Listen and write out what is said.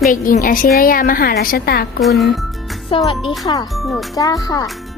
เด็กหญิงอาชิรยามหารัชตากุล สวัสดีค่ะ หนูจ้าค่ะ